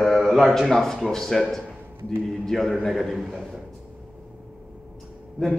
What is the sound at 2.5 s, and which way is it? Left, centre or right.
Speech, centre.